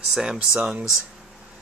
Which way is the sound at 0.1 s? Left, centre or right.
Centre.